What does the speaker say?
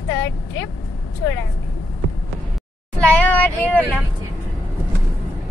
Third trip చూడండి, flyover మీద ఉన్నాం.